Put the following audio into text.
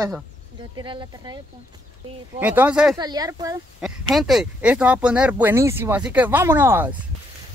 Eso. Yo tiré la atarraya, pues. Sí, puedo. Entonces, salir, puedo. Gente, esto va a poner buenísimo, así que vámonos.